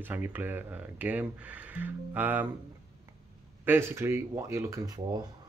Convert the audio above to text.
Time you play a game. Basically, what you're looking for